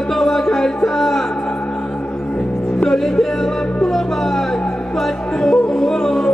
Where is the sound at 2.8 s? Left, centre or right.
Centre.